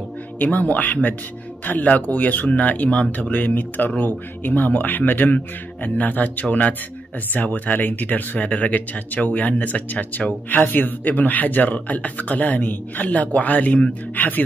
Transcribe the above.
ኢማሙ አሕመድ ታላቁ የሱና ኢማም ተብሎ የሚጠሩ ኢማሙ አሕመድም እናታቸው ናት እዛ ቦታ ላይ እንዲደርሱ ያደረገቻቸው፣ ያነጸቻቸው። ሐፊዝ ኢብኑ ሐጀር አልአስቀላኒ ታላቁ ዓሊም ሐፊዝ።